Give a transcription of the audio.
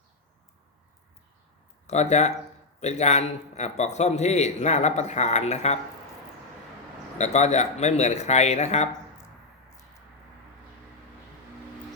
ก็จะเป็นการปอกส้มที่น่ารับประทานนะครับ แล้วก็จะไม่เหมือนใครนะครับ